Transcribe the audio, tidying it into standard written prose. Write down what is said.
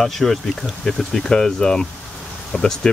Not sure if it's because of the